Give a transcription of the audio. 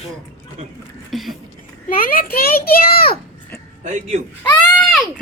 ના ના, થઈ ગયું. થઈ ગયું.